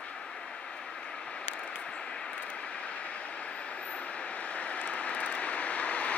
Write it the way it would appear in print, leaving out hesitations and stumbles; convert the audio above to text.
(no speech)